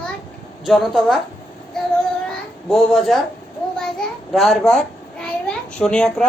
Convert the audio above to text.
জনতাবাগ, Bowbazar, Rayerbag, শনিয়াকড়া।